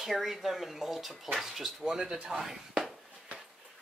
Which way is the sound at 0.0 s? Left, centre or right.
Centre.